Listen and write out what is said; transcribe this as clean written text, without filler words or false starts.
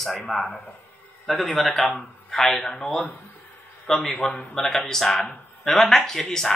สัยมานะครับ แล้วก็มีวรรณกรรมไทยทางโน้น ก็มีคนวรรณกรรมอีสานหมายว่านักเขียนอีสาน